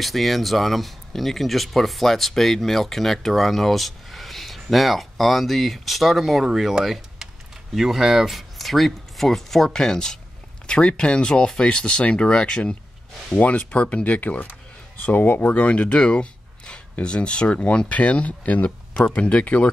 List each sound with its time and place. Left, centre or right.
0.0 s speech: centre
13.3 s speech: left